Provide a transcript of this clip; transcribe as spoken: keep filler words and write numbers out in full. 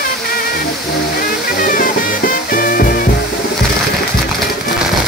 (no speech)